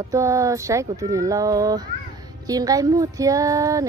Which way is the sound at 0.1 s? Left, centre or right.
Centre.